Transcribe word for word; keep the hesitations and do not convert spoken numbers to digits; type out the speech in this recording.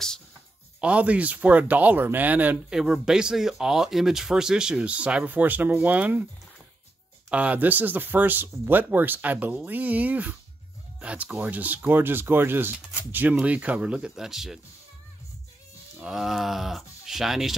All these for a dollar, man. And it were basically all Image first issues. Cyberforce number one. Uh, this is the first Wetworks, I believe. That's gorgeous, gorgeous, gorgeous Jim Lee cover. Look at that shit. Ah, uh, shiny, shiny.